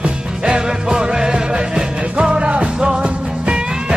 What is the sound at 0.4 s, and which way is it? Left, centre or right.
Music, centre.